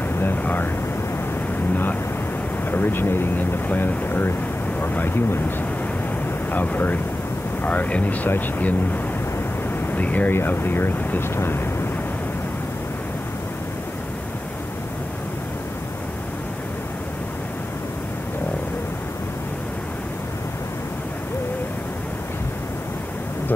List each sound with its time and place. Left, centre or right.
0.2 s vehicle: left
2.7 s speech: left
6.5 s speech: left